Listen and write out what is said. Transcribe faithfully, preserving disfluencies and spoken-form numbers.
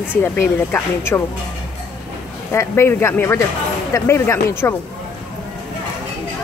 See that baby that got me in trouble. That baby got me right there. That baby got me in trouble.